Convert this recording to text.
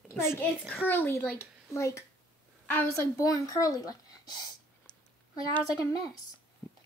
Like it's curly, like I was like born curly, like I was like a mess.